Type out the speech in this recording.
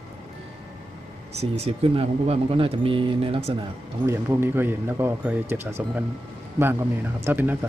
40 ขึ้นมาผมก็ว่ามันก็น่าจะมีในลักษณะของเหรียญพวกนี้เคยเห็นแล้วก็เคยเก็บสะสมกันบ้างก็มีนะครับ ถ้าเป็นนักสะ